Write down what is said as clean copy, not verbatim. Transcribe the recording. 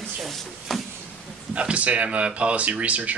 I have to say I'm a policy researcher.